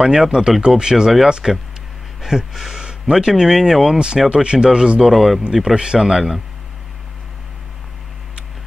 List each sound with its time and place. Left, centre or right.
0.0 s speech: centre
2.8 s a sound: centre
3.4 s speech: centre
4.3 s speech: right
5.1 s speech: centre
5.8 s speech: centre